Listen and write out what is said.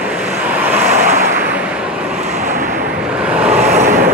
(no speech)